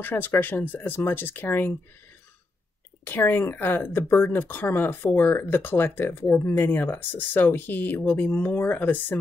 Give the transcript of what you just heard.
Transgressions as much as carrying the burden of karma for the collective or many of us. So he will be more of a